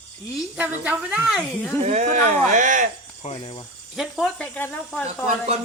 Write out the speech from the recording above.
อีทำไมจำไม่ได้คนเราอ่ะ พลอยไหนวะ เห็นโพสต์แต่กันแล้วพลอยพลอย